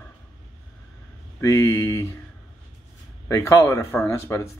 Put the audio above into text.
They call it a furnace, but it's